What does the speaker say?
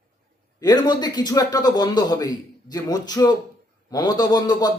এর মধ্যে কিছু একটা তো বন্ধ হবেই, যে মৎস্য মমতা বন্দ্যোপাধ্যায়।